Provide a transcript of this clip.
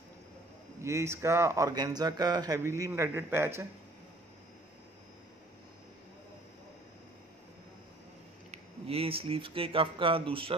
ये इसका ऑर्गेन्जा का heavily embroidered patch है। ये स्लीव्स के कफ का दूसरा।